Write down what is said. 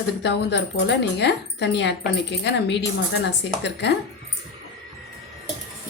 அதுக்கு தகுந்தாற் போல் நீங்கள் தண்ணி ஆட் பண்ணிக்கோங்க. நான் மீடியமாக தான் நான் சேர்த்துருக்கேன்.